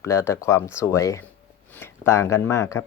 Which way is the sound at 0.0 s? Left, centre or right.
Centre.